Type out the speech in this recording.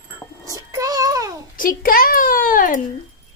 Chicken. Chicken.